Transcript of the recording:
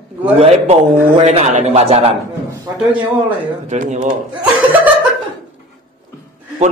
Gue po enak lek ning pacaran. Padahal nyewa oleh ya. Padahal nyewa.